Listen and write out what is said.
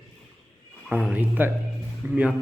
हा, इथं मी.